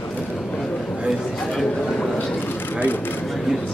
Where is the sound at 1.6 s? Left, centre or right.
Centre.